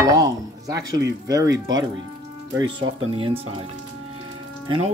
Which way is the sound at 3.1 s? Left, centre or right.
Right.